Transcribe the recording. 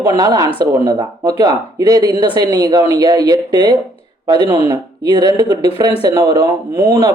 பண்ணாலும் ஆன்சர் 1 தான். ஓகேவா? இதே இது இந்த சைடு நீங்கள் கவனிங்க, 8 11, இது ரெண்டுக்கு டிஃப்ரென்ஸ் என்ன வரும்? 3.